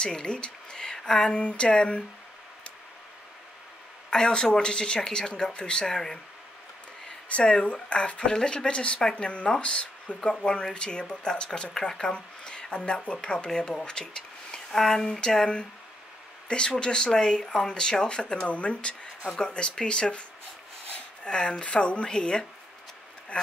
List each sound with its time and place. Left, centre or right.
0.0 s speech: centre
4.1 s speech: centre
7.2 s speech: left